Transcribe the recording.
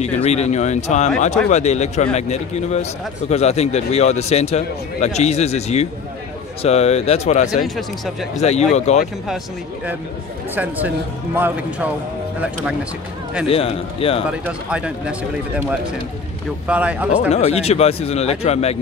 You can read it in your own time. I talk about the electromagnetic universe because I think that we are the center, like Jesus is you. So that's what I say. It's an interesting subject. Is that you are God? I can personally sense and mildly control electromagnetic energy. Yeah. But it does. I don't necessarily believe it then works in your. But I understand. Oh no, each of us is an electromagnetic.